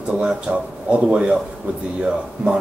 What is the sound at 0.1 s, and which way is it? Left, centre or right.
Speech, centre.